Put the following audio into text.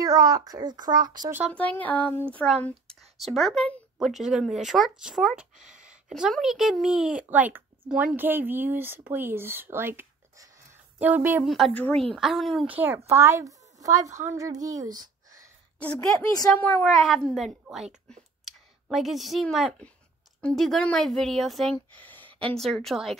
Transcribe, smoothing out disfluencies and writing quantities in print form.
Rock or Crocs or something, from Suburban, which is going to be the shorts for it. Can somebody give me, like, 1K views, please? Like, it would be a dream. I don't even care. 500 views. Just get me somewhere where I haven't been. Like if you see my, if you go to my video thing and search, like,